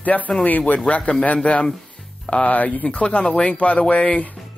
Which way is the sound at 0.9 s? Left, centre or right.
Left.